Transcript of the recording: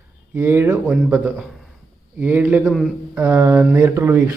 7, 9, 7ലേക്ക് നേരിട്ടുള്ള വീക്ഷണം.